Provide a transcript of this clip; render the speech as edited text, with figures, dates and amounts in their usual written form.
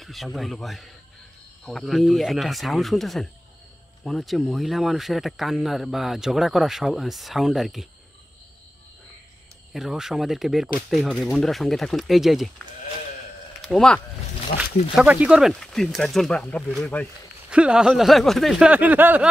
ভাই, আপনি একটা সাউন্ড শুনতেছেন? মনে হচ্ছে মহিলা মানুষের একটা কান্নার বা ঝগড়া করার সাউন্ড আর কি। এর রহস্য আমাদেরকে বের করতেই হবে। বন্ধুরা সঙ্গে থাকুন। এই যে, এই যে, ওমা সবাই কি করবেন? তিন চারজন ভাই, আমরা বেরোই ভাই। লাউ লালা।